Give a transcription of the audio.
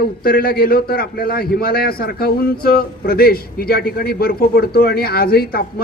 उत्तरेला गेलो तर आपल्याला हिमालयासारखा उंच प्रदेश की ज्या ठिकाणी बर्फ पडतो आणि आजही तापमान.